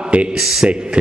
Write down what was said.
E 7.